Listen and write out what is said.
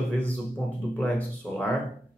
Vezes o ponto do plexo solar.